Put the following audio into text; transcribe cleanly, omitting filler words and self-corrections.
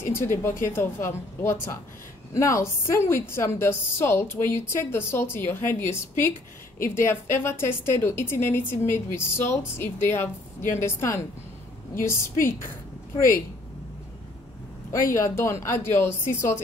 Into the bucket of water. Now, same with the salt. When you take the salt in your hand, you speak. If they have ever tested or eaten anything made with salt, if they have, you understand, you speak, pray. When you are done, add your sea salt.